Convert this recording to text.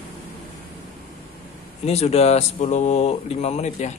Ini sudah 15 menit ya,